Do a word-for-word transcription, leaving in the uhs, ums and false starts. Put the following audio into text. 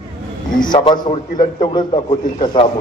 ही सभा सोडतील आणि तेवढंच दाखवतील कसा.